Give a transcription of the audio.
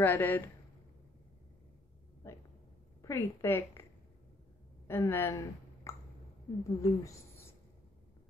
Threaded, like pretty thick, and then loose.